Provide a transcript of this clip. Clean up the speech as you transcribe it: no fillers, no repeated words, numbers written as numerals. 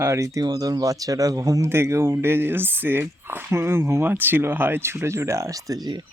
আর রীতিমতন বাচ্চাটা ঘুম থেকে উঠে এসছে, ঘুমাচ্ছিল, হায় ছুটে ছুটে আসতেছে।